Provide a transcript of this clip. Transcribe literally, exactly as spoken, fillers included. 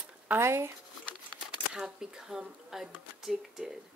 I have become addicted.